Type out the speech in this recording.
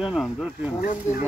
Yana, dört yana.